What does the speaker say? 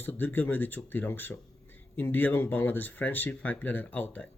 দীর্ঘমেয়াদী চুক্তির অংশ ইন্ডিয়া এবং বাংলাদেশ ফ্রেন্ডশিপ পাইপলাইনের আওতায়।